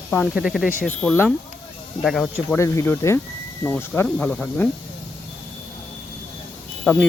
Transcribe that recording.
পান খেতে খেতে শেষ করলাম। দেখা হচ্ছে পরের ভিডিওতে। নমস্কার, ভালো থাকবেন। আপনি।